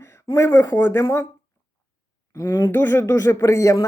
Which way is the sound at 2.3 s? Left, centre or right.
Left.